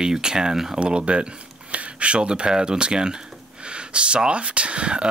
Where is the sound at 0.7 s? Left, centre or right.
Right.